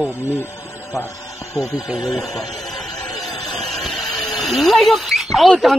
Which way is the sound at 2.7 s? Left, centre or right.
Left.